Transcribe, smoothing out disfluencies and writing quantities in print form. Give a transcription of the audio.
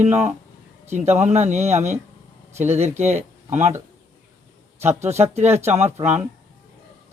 বিভিন্ন চিন্তাভাবনা নিয়ে আমি ছেলেদেরকে, আমার ছাত্রছাত্রীরা হচ্ছে আমার প্রাণ।